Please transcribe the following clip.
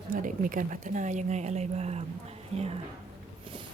ว่าเด็กมีการพัฒนายังไงอะไรบ้างเนี่ยค่ะ